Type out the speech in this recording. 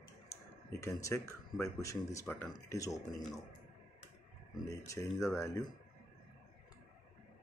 You can check by pushing this button, it is opening now. And I change the value.